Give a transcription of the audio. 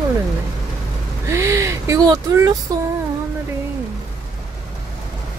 놀랐네. 이거 뚫렸어, 하늘이.